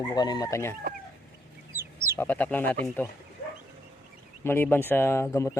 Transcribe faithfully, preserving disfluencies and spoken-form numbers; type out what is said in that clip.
Buka na yung mata niya. Papatak lang natin to. Maliban sa gamot na.